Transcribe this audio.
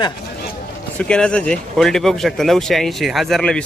सुक्यानाच आहे. क्वालिटी बघू शकता, 980, 1000ला 20.